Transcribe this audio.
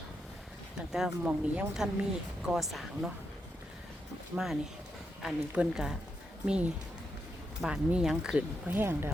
ตั้งแต่หม่องนี้ยังบ่ทันมีก่อสร้างเนาะ มานี่ อันนี้เพิ่นก็มีบ้านมีหยังขึ้นพอแฮงแล้ว